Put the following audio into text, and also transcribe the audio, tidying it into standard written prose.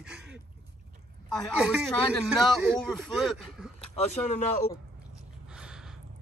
I was trying to not overflip. I was trying to not over.